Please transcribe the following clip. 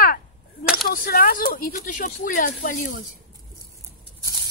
Нашел сразу, и тут еще пуля отпалилась.